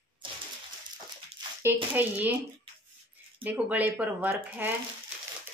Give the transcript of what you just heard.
एक है ये, देखो गले पर वर्क है।